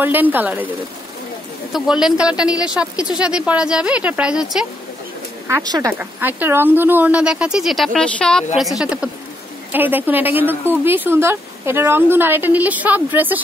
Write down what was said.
Golden কালারে যাবে। তো গোল্ডেন কালারটা নিলে সবকিছুর সাথে পরা যাবে। এটা প্রাইস হচ্ছে 800 টাকা। আর একটা রংধনু ওড়না দেখাচ্ছি, যেটা আপনারা সব ড্রেসের সাথে। এই দেখুন, এটা কিন্তু খুবই সুন্দর, এটা রংধনু, আর এটা নিলে সব ড্রেসের।